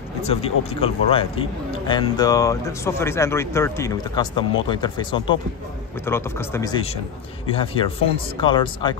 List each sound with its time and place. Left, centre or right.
0.2 s speech: centre